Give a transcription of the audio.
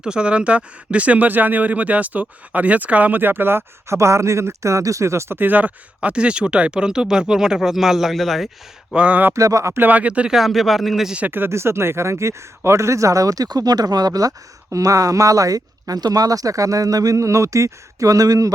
तो साधारणतः डिसेंबर जानेवारीमध्ये असतो आणि ह्याच काळामध्ये आपल्याला हा बहार निघताना दिसून येत असतो. ते झाड अतिशय छोटं आहे, परंतु भरपूर मोठ्या प्रमाणात माल लागलेला आहे. आपल्या बागेत तरी काय आंबे बहार निघण्याची शक्यता दिसत नाही, कारण की ऑलरेडी झाडावरती खूप मोठ्या प्रमाणात आपल्याला माल आहे आणि तो माल असल्या कारणाने नवीन नवती किंवा नवीन.